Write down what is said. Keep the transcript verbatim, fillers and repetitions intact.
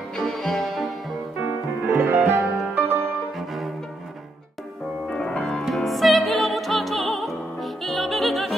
Síguela, muchacho, la vereda.